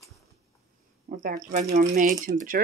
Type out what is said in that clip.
We're back to regular May temperature.